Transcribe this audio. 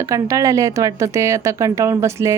कंटाळलेले आहेत वाटतं ते, आता कंटाळून बसले.